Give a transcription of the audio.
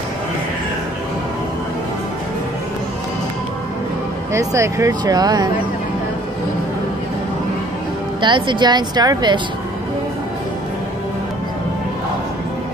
This like hurts your eye. That's a giant starfish.